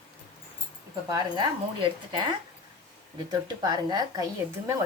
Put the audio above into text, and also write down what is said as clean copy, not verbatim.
இப்போ பாருங்கள், மூடி எடுத்துட்டேன். இப்படி தொட்டு பாருங்கள், கை எதுவுமே.